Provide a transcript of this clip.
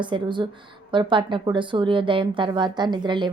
రోజు పొరపాటున కూడా సూర్యోదయం తర్వాత నిద్రలేవద్దు.